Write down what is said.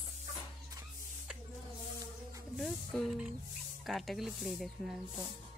रुको, काटे के लिए पड़ी देखना तो।